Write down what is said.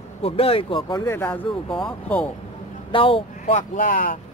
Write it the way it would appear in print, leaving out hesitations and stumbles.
Cuộc đời của con người ta dù có khổ, đau hoặc là.